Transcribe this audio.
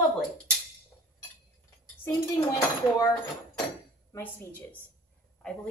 Lovely. Same thing went for my speeches. I believe.